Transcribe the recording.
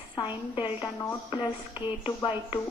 Sin delta naught plus K2 by 2.